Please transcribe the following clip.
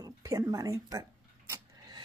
Pin money, but.